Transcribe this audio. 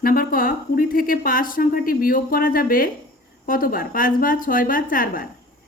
Number ক, 20 থেকে 5 সংখ্যাটি বিয়োগ করা যাবে কতবার? 5 বার, 6 বার, 4 বার।